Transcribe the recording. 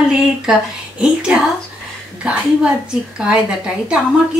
লেখা, এইটা গাইবার যে কায়দাটা, এটা আমার।